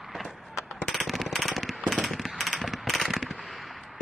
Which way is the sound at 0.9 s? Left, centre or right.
Centre.